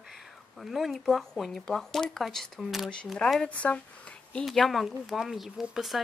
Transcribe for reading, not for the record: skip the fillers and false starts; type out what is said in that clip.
Но неплохой, неплохой, качество мне очень нравится. И я могу вам его посоветовать.